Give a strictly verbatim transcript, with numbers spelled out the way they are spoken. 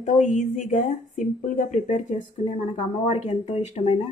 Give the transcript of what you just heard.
ఎంతో ఈజీగా సింపుల్గా ప్రిపేర్ చేసుకునే మనకు అమ్మవారికి ఎంతో ఇష్టమైన.